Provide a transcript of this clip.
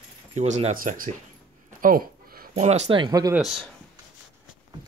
He wasn't that sexy. Oh, one last thing. Look at this.